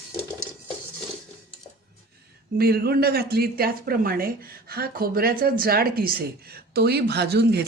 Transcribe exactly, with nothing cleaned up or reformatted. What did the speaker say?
मिरगुंड घातली. त्याचप्रमाणे हा खोबऱ्याचा जाड किस आहे, तोही भाजून घेतला.